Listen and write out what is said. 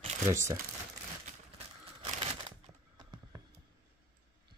Прячься.